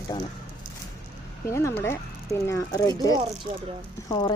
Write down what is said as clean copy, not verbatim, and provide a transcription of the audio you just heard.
പിന്നെ നമ്മുടെ പിന്നെ റെഡ് ഓറഞ്ച്.